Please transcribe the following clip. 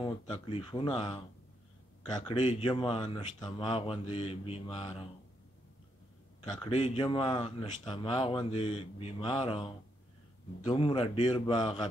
تکلیفونه، ککړې جمع نشته ما غوندې بیمار. ککړې جمع نشته ما غوندې بیمار، دومره ډېر به.